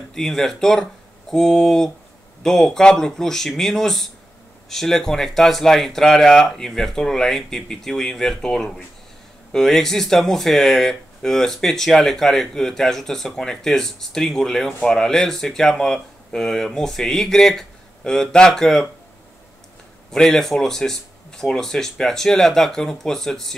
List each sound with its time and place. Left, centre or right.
0.1 s speech: centre
20.1 s speech: centre